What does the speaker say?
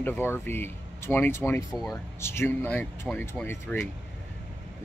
Of RV 2024. It's June 9th, 2023.